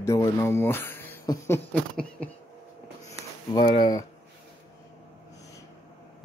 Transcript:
Do it no more. But.